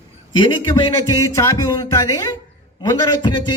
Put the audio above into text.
ఎనిక్కిపోయిన చెయ్యి చాపి ఉంటుంది, ముందర వచ్చిన చెయ్యి.